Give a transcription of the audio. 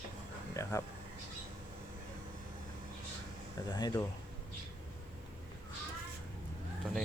เดี๋ยวครับ เดี๋ยวจะให้ดู ตัวนี้